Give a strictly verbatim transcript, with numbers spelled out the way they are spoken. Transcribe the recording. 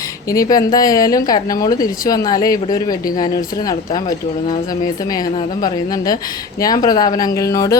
ഇനിയിപ്പോൾ എന്തായാലും കരുണമോള് തിരിച്ചു വന്നാലേ ഇവിടെ ഒരു വെഡ്ഡിങ് ആനിവേഴ്സറി നടത്താൻ പറ്റുള്ളൂ. ആ സമയത്ത് മേഘനാഥൻ പറയുന്നുണ്ട്, ഞാൻ പ്രതാപൻ അങ്കിളിനോട്.